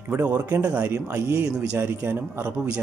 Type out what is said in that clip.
ഇവിടെ ഓർക്കേണ്ട കാര്യം അയ്യേ എന്ന് വിചാരിക്കാനും അറപ്പ്.